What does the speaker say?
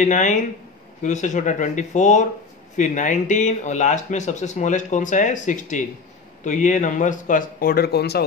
9, फिर उससे छोटा 24, फिर 19 और लास्ट में सबसे स्मॉलेस्ट कौन सा है? 16। तो ये नंबर्स का ऑर्डर कौन सा हो?